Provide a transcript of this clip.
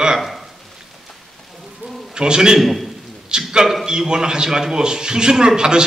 교수님 즉각 입원하셔가지고 수술을 받으셔.